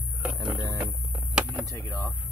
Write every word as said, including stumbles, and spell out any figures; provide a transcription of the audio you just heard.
And then you can take it off.